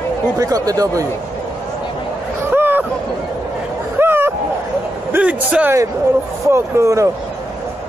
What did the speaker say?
Who pick up the W? Big time! What the fuck, no.